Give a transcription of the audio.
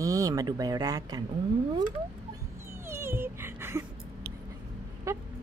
นี่มาดูใบแรกกัน